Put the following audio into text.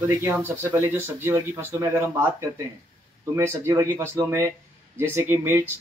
तो देखिए, हम सबसे पहले जो सब्जी वर्ग की फसलों में अगर हम बात करते हैं तो मैं सब्जी वर्ग की फसलों में जैसे कि मिर्च।